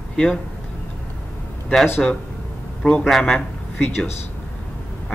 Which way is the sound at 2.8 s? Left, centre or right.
Centre.